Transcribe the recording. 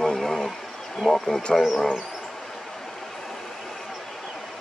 Right now, I'm walking a tightrope.